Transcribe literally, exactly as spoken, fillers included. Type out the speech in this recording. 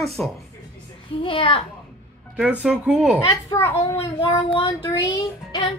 Castle. Yeah. That's so cool. That's for only one one three and.